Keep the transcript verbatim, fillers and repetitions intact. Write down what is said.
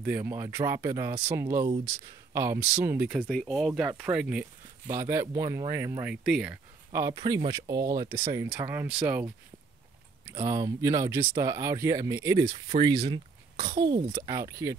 Them uh, dropping uh, some loads um, soon because they all got pregnant by that one ram right there. Uh, pretty much all at the same time. So, um, you know, just uh, out here, I mean, it is freezing cold out here.